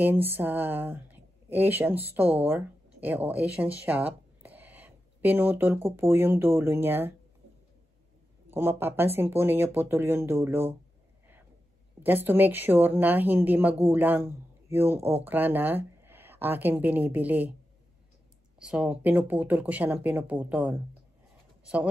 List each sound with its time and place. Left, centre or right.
0.0 s speech: centre
8.5 s speech: centre
12.0 s speech: centre
18.6 s speech: centre